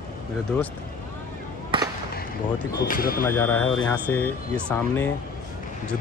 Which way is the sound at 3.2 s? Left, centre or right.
Centre.